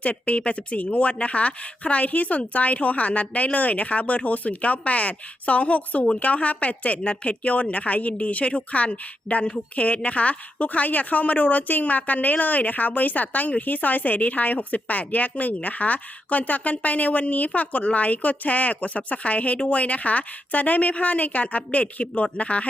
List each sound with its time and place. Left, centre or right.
0.0 s speech: left